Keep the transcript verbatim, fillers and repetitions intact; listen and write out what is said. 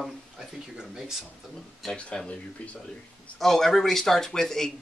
I think you're gonna make something. Next time, leave your piece out here. Oh, everybody starts with a.